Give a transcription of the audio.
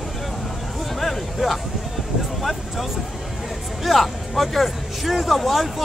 Who's Mary? Yeah. This is the wife of Joseph. Yeah, okay. She's the wife.